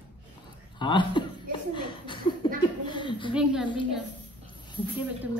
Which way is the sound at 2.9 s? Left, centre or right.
Centre.